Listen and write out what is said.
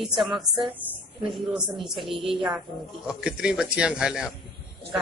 चमक से इनकी रोशनी चली गई आँख इनकी। और कितनी बच्चियां घायल हैं आपकी?